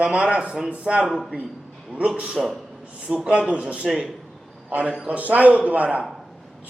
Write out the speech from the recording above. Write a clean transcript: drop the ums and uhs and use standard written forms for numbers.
તમારા સંસાર રૂપી વૃક્ષ સુકાતો જશે અને કષાયો દ્વારા.